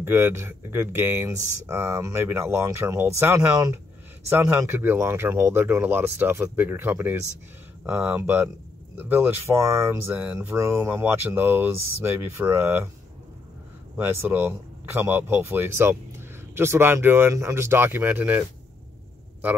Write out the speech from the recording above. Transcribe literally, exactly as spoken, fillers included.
Good, good gains. Um, maybe not long-term hold. SoundHound, SoundHound could be a long-term hold. They're doing a lot of stuff with bigger companies. Um, but Village Farms and Vroom, I'm watching those maybe for a nice little come up, hopefully. So just what I'm doing. I'm just documenting it. I don't